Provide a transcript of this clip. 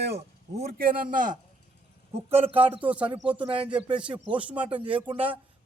ఊరికేనన్నా కుక్కలు కాటుతో చనిపోతున్నాయని చెప్పేసి post mortem చేయకుండా.